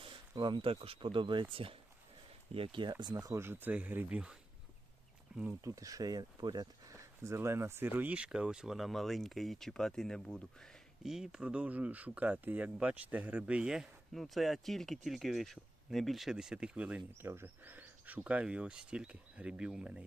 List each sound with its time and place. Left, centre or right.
0.0 s speech: right
2.7 s speech: right
3.3 s speech: right; by 5.5 s centre
5.6 s speech: right
6.9 s speech: right; by 10.8 s centre
11.0 s speech: centre
14.1 s speech: centre
17.2 s speech: right; by 20.1 s centre